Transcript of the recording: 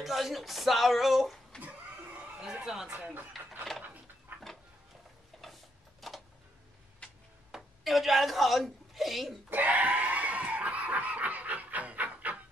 Cause no sorrow. Music's on, sir. Never try to cause pain.